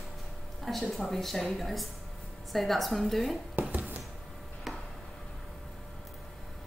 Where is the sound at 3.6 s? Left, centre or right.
Right.